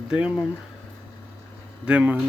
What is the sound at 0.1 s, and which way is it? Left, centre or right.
Speech, centre.